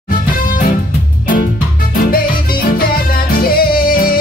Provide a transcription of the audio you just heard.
Baby, can I change?